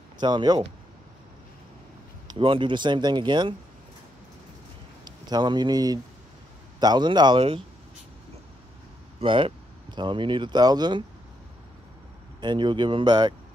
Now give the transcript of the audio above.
Tell them, yo, you want to do the same thing again? Tell them you need $1,000, right? Tell them you need 1,000, and you'll give them back.